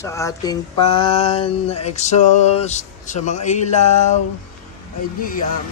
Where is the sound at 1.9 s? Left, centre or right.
Centre.